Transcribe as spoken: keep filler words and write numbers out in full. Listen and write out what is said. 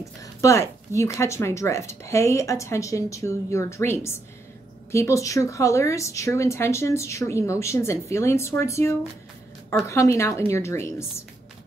But you catch my drift. Pay attention to your dreams. People's true colors, true intentions, true emotions and feelings towards you are coming out in your dreams.